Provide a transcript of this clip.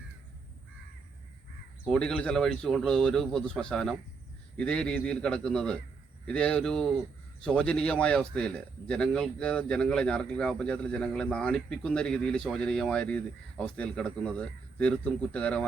കോടികൾ ചെലവഴിച്ചുകൊണ്ട് ഒരു പൊതു ശ്മശാനം ഇതേ രീതിയിൽ കിടക്കുന്നത്, ഇതേ ഒരു ശോചനീയമായ അവസ്ഥയിൽ ജനങ്ങളെ, ഞാറക്കൽ ഗ്രാമപഞ്ചായത്തിലെ ജനങ്ങളെ നാണിപ്പിക്കുന്ന രീതിയിൽ ശോചനീയമായ അവസ്ഥയിൽ കിടക്കുന്നത് തീർത്തും കുറ്റകരമായ.